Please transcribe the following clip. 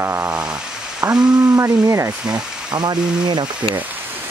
あんまり見えないですね。あまり見えなくて。